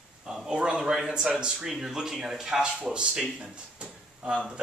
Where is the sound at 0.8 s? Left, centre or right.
Centre.